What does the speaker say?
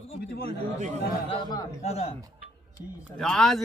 आज।